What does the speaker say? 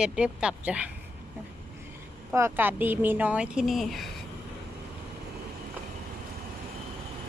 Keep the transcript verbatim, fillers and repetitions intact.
ร็จรีบกลับจ้ะ ก็อากาศดีมีน้อยที่นี่